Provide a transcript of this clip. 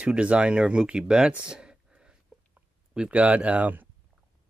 Two designer of Mookie Betts. We've got